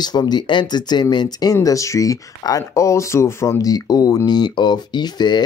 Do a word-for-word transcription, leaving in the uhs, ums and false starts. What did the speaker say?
From the entertainment industry and also from the Ooni of Ife.